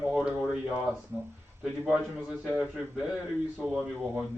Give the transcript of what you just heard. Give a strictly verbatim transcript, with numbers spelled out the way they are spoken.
Гори, гори ясно. Тоді бачимо, засяявши в дереві й соломі вогонь.